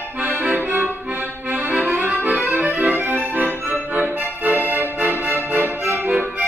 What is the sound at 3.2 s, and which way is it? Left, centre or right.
Music, right.